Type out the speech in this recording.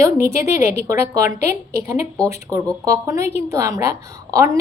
নিজেদের রেডি করা কন্টেন্ট এখানে পোস্ট করব। কখনোই কিন্তু আমরা অন্য।